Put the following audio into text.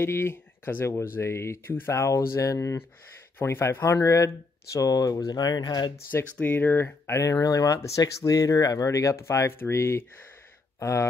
Because it was a 2000 2500. So it was an Ironhead 6 liter. I didn't really want the 6 liter. I've already got the 5.3.